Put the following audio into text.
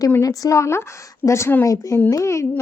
మినిట్స్లో అలా దర్శనం అయిపోయింది.